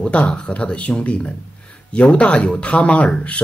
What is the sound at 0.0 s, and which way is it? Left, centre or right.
Speech, centre.